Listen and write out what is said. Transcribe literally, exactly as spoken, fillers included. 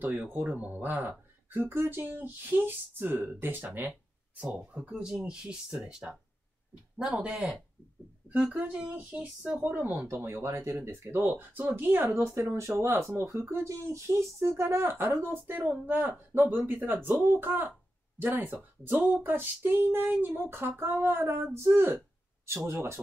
というホルモンは、副腎皮質でしたね。そう、副腎皮質でした。なので、副腎皮質ホルモンとも呼ばれてるんですけど、その偽アルドステロン症は、その副腎皮質からアルドステロンが、の分泌が増加じゃないんですよ。増加していないにもかかわらず、症状が生